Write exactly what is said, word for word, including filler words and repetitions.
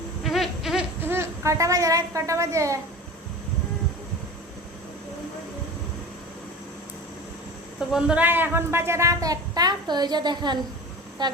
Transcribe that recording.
কয়টা বাজে রাত? কয়টা বাজে? তো বন্ধুরা, এখন বাজে রাত একটা। তো এই যে দেখেন।